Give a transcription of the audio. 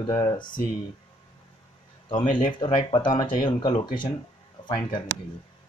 The sea. तो हमें left और राइट पता होना चाहिए उनका लोकेशन फाइंड करने के लिए।